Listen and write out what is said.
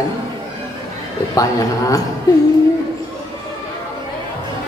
បញ្ហា។